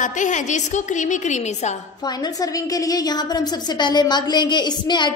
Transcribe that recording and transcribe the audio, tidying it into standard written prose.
आते हैं जी इसको क्रीमी क्रीमी सा। फाइनल सर्विंग के लिए यहाँ पर हम सबसे पहले मग लेंगे, इसमें ऐड